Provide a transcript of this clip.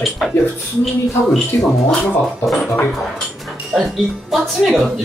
いや、普通に多分手が回らなかっただけか。あれ、一発目がだって。